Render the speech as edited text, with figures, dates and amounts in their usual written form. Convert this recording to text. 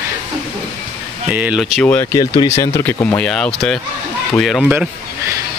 Lo chivo de aquí del Turicentro, que como ya ustedes pudieron ver,